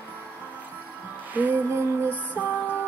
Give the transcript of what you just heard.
Within the sound.